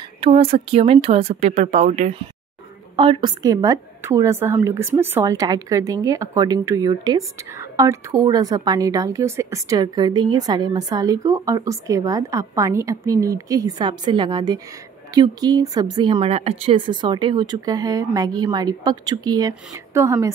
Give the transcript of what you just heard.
थोड़ा सा क्यूमिन, थोड़ा सा पेपर पाउडर और उसके बाद थोड़ा सा हम लोग इसमें सॉल्ट ऐड कर देंगे according to your test और थोड़ा सा पानी डाल के उसे स्टर कर देंगे सारे मसाले को। और उसके बाद आप पानी अपनी नीड के हिसाब से लगा दें, क्योंकि सब्ज़ी हमारा अच्छे से सौटे हो चुका है, मैगी हमारी पक चुकी है, तो हमें।